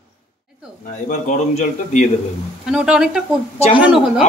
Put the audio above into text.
না, এবার গরম জলটা দিয়ে দেবো। মানে ওটা অনেকটা কষানো হলো।